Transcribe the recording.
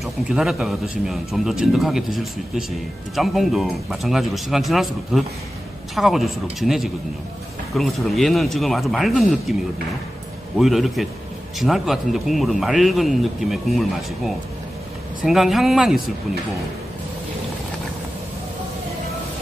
조금 기다렸다가 드시면 좀 더 찐득하게 드실 수 있듯이 짬뽕도 마찬가지로 시간 지날수록 더 차가워질수록 진해지거든요. 그런 것처럼 얘는 지금 아주 맑은 느낌이거든요. 오히려 이렇게 진할 것 같은데 국물은 맑은 느낌의 국물 맛이고 생강향만 있을 뿐이고.